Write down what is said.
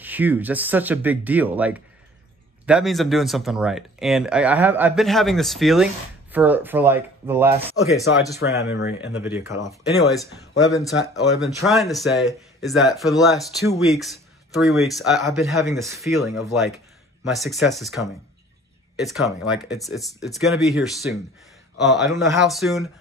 Huge. That's such a big deal. Like, that means I'm doing something right. And I've been having this feeling for like the last, okay, so I just ran out of memory and the video cut off. Anyways, what I've been trying to say is that for the last 2 weeks, 3 weeks, I've been having this feeling of like my success is coming. It's coming. Like it's gonna be here soon. I don't know how soon.